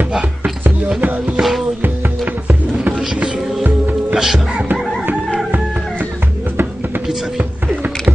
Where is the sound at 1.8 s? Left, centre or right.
Right.